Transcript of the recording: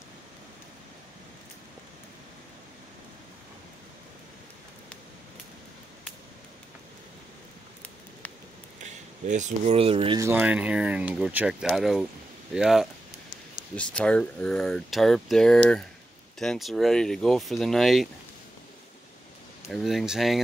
Okay, so we'll go to the ridge line here and go check that out. Yeah, this tarp or our tarp there. Tents are ready to go for the night. Everything's hanging.